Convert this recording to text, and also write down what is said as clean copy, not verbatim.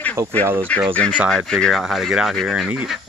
Hopefully all those girls inside figure out how to get out here and eat.